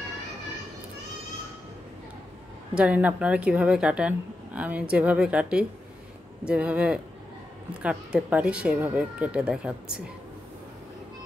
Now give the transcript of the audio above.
জানি না আপনারা কিভাবে কাটেন, আমি যেভাবে কাটি, যেভাবে কাটতে পারি সেইভাবে কেটে দেখাচ্ছি।